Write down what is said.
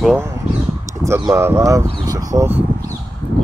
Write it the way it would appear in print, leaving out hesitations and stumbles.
פה, מצד מערב, כביש החוף.